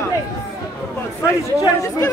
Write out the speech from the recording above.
Ladies and gentlemen.